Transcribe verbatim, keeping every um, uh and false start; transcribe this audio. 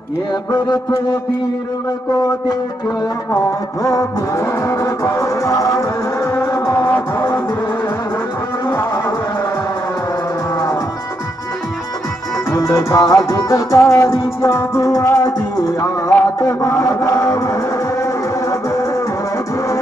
ये बरथे वीरण को देख माथो। माथो। झुलता झुलता बुआ जी आत्मा।